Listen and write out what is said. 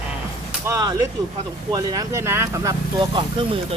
ก็ลึกอยู่พอสมควรเลยนะเพื่อนนะสำหรับตัวกล่องเครื่องมือตัว